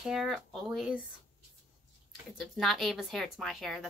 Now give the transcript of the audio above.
Hair always, it's not Ava's hair, it's my hair.